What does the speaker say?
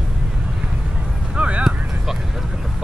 Oh yeah. Fucking, let's put the